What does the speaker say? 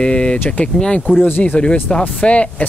Cioè che mi ha incuriosito di questo caffè è